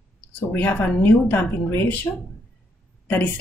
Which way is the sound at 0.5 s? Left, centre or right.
Left.